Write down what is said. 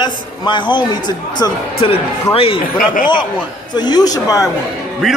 That's my homie to the grave, but I bought one. So you should buy one. Read.